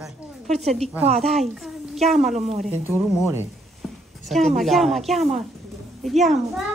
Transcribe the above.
Forse è di qua, dai. Chiamalo, amore. Sento un rumore. Chiama, chiama, chiama. Vediamo.